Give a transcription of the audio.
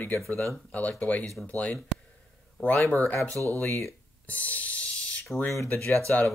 Good for them. I like the way he's been playing. Reimer absolutely screwed the Jets out of